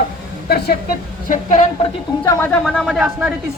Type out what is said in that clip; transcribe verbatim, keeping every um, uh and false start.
तर शेतक शेतकऱ्यांप्रती तुमच्या माझ्या मनामध्ये असणारी ती.